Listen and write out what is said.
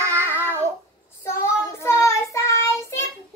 2 ซอย สาย 10